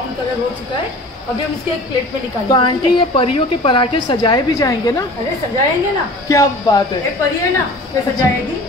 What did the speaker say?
Colour हो चुका है, अभी हम इसके एक प्लेट में निकालेंगे। तो आंटी ये परियों के पराठे सजाए भी जाएंगे ना? अरे सजाएंगे ना। क्या बात है। एक परी है ना, ये सजाएगी।